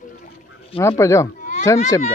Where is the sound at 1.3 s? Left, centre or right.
Left.